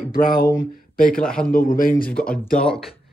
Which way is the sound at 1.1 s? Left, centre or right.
Centre.